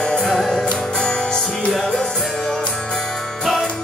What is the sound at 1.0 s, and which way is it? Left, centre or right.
Music, left.